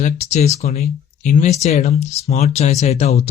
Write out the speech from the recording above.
Select చేసుకొని invest చేయడం smart choice అయితే అవుతుంది.